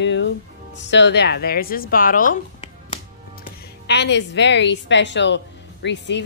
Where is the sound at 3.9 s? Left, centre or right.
Left.